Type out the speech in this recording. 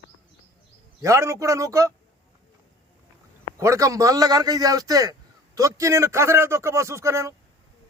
ఏడు నువ్వు కూడా నువ్వుకో కొడక. మళ్ళా కనుక ఇది వస్తే తొక్కి నేను కసరే తొక్క చూసుకో నేను.